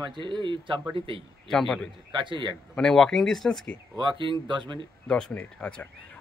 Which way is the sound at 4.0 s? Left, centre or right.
Right.